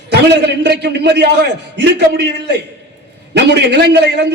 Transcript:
தமிழர்கள் இன்றைக்கும் நிம்மதியாக இருக்க முடியவில்லை. நம்முடைய நிலங்களை இழந்து.